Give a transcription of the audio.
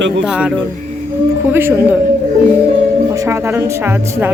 দারুণ, খুবই সুন্দর, অসাধারণ সাজ।